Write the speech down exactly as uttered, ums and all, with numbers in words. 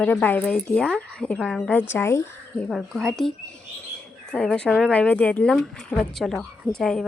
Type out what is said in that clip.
এবারে bye bye দিয়া এবার আমরা যাই এবার গুয়াহাটি। তো এবার সবাই বাই বাই দিয়ে দিলাম, এবার চলো যাই। এবার।